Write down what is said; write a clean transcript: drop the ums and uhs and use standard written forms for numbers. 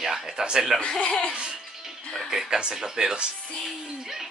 Ya, esta va a ser larga. Para que descansen los dedos. Sí.